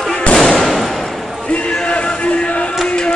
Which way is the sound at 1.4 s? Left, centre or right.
Left.